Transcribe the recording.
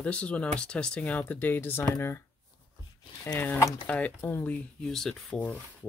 This is when I was testing out the Day Designer, and I only use it for